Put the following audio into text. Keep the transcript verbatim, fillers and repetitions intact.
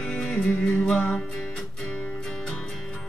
は。